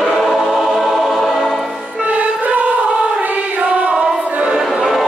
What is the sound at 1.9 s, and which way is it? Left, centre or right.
Music, right.